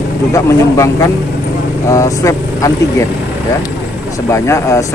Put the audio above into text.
Juga menyumbangkan swab antigen ya sebanyak.